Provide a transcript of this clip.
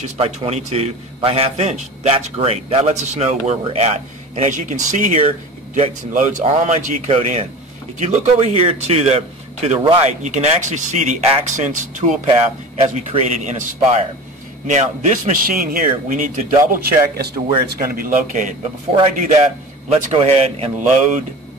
By 22 by half inch. That's great. That lets us know where we're at. And as you can see here, it gets and loads all my G-code in. If you look over here to the right, you can actually see the Axence toolpath as we created in Aspire. Now, this machine here, we need to double check as to where it's going to be located. But before I do that, let's go ahead and load